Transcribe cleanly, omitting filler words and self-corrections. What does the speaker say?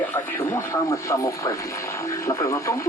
А чому саме самовпевненість? Напевно, тому,